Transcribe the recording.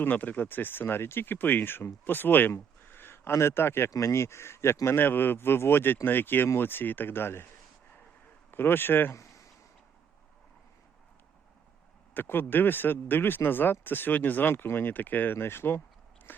Наприклад, цей сценарій, тільки по-іншому, по-своєму, а не так, як мене виводять на які емоції і так далі. Коротше, так от дивлюсь назад, це сьогодні зранку мені таке знайшло.